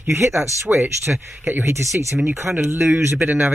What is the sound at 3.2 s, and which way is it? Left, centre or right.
Speech, right.